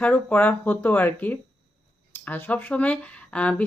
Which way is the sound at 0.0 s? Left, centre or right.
Centre.